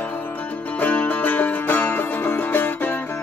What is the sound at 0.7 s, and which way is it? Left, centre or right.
Music, left.